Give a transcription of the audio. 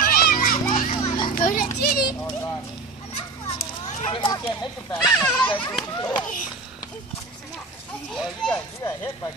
Go to Judy. Oh, God. You can't make it fast enough. You guys go too quick. Oh, you got hit by.